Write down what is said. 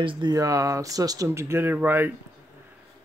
The system to get it right.